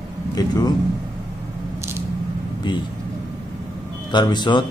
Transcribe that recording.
এইটো বি। তাৰপিছত।